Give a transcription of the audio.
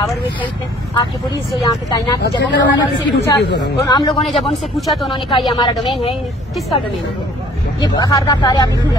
हुए कैंप में आपकी पुलिस जो यहाँ पे तैनात है, जब हम लोगों ने उनसे पूछा, हम लोगों ने जब उनसे पूछा तो उन्होंने कहा ये हमारा डोमेन है। किसका डोमेन है ये? खारदार तारे आपने क्यों?